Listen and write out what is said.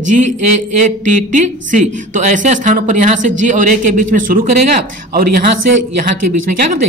GAATTC। तो ऐसे स्थानों पर यहाँ से G और A के बीच में शुरू करेगा और यहाँ से यहाँ के बीच में क्या कर देगा?